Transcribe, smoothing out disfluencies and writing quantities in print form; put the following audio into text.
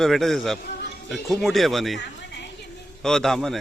भेटायचे साहेब आणि खूप मोठी आहे पण ही. हो, धामण आहे.